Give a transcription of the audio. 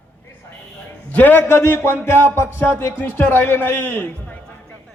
जे कधी कोणत्या पक्षात एकनिष्ठ राहिले नाही.